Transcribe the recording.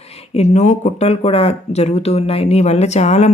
ఎన్నో కుట్రలు కూడా జరుగుతూ ఉన్నాయి. నీ వల్ల చాలా.